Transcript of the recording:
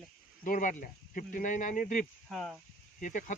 दोन बाटल्या 59 आणि ड्रीप. हा. हे ते खत.